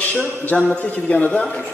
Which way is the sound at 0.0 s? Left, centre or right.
Left.